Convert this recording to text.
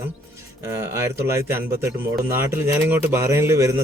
1958 model. നാട്ടിൽ ഞാനിങ്ങോട്ട് ബഹ്റൈനിൽ വരുന്ന